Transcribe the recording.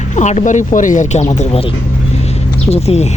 8 বাড়ি পরেই আর কি আমাদের বাড়ি। যদি